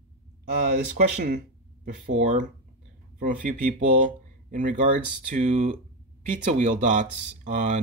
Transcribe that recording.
This question before from a few people in regards to pizza wheel dots on